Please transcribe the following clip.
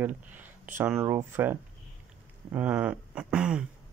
Sunroof है।